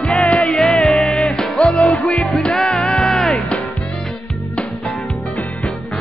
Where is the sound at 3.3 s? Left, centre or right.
Centre.